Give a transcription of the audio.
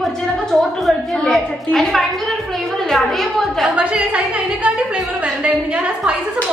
പൊരിച്ചതിലൊക്കെ ചോറിട്ട് കഴിക്കല്ലേ, അതിന് ഭയങ്കര ഒരു ഫ്ലേവർ ഇല്ലേ അതേപോലത്തെ. പക്ഷേ അതിനെക്കാട്ടി ഫ്ലേവർ വരണ്ടായിരുന്നു. ഞാൻ ആ സ്പൈസസ്.